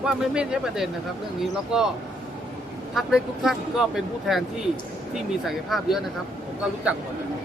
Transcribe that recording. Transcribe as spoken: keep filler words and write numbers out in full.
ว่าไม่ไม่ใช่ประเด็นนะครับ เรื่องนี้แล้วก็ พรรคเล็กทุกท่านก็เป็นผู้แทนที่ที่มีศักยภาพเยอะนะครับ ผมก็รู้จักหมด.